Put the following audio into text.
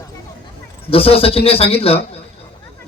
जसं सचिनने सांगितलं.